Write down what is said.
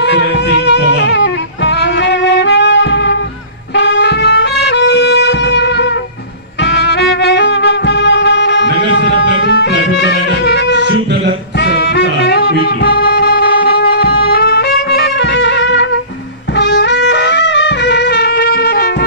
Suren Singh Pawar. Nagar Sena platoon, platoon commander Shivprasad Uike.